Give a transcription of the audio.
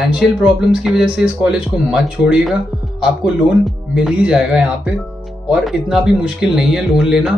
Financial problems की वजह से इस कॉलेज को मत छोड़िएगा, आपको लोन मिल ही जाएगा यहाँ पे और इतना भी मुश्किल नहीं है लोन लेना।